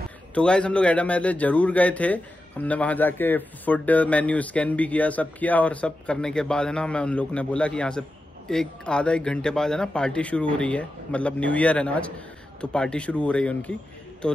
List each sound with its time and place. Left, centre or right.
0.3 s a man's voice: centre